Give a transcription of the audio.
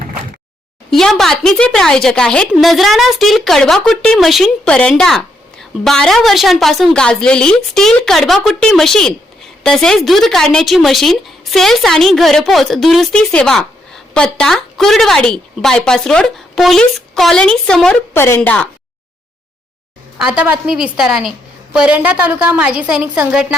या बातमीचे प्रायोजक आहेत नजराणा स्टील कडबाकुट्टी मशीन, परंडा. 12 वर्षांपासून गाजलेली स्टील कडबाकुट्टी मशीन, तसेच दूध काढण्याची मशीन, सेल्स आणि घरपोच दुरुस्ती सेवा. पत्ता: Kurduwadi bypass road, police colony समोर, परंडा. आता बातमी विस्ताराने. परंडा तालुका माजी सैनिक संघटना.